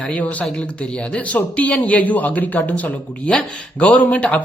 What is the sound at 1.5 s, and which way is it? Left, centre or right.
Speech, left.